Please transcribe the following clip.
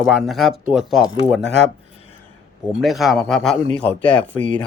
วันนะครับ ตรวจสอบด่วนนะครับ ผมได้ข่าวมาพระรุ่นนี้เขาแจกฟรีนะ